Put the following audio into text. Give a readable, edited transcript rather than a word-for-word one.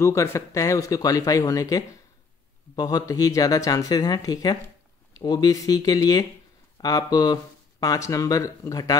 कर सकता है, उसके क्वालिफाई होने के बहुत ही ज़्यादा चांसेस हैं, ठीक है। OBC के लिए आप 5 नंबर घटा।